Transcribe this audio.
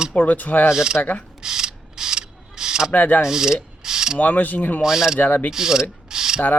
পড়বে 6000 টাকা। আপনারা জানেন যে ময়মনসিংহের ময়না যারা বিক্রি করে তারা।